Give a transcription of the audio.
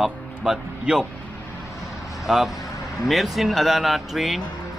But yok. Mersin Adana train.